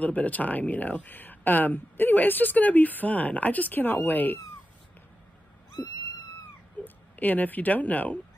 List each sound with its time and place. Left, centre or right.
0.0 s speech: left
6.8 s cat: left
7.2 s speech: left